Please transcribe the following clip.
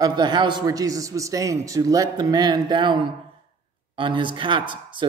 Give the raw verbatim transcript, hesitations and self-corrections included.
of the house where Jesus was staying to let the man down on his cot so